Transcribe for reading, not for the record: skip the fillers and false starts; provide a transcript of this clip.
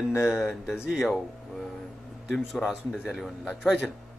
እንደዚህ ያው ድምፁ ራሱ እንደዚያ ሊሆንላችሁ አይችልም።